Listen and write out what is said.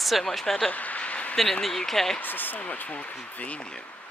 So much better than in the UK. It's just so much more convenient.